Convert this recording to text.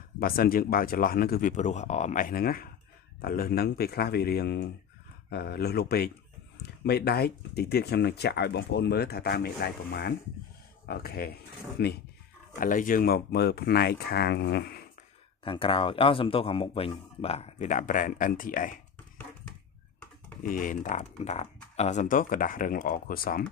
បើសិនយើងបើកចន្លោះហ្នឹងគឺវាព្រោះ RMS ហ្នឹងណាតែលើសហ្នឹងពេលខ្លះវារៀងលើសលប់ពេកមេដែកទីទៀតខ្ញុំនឹងចាក់ឲ្យបងប្អូនមើលថាតើមេដែកប្រមាណ។ OK នេះឥឡូវយើងមកមើលផ្នែកខាងក្រោយអូសំទោសខាងមុខវិញបាទវាដាក់ brand NTS អេដាតដាតអឺសំទោសក្រដាសរឹងល្អគួរសម។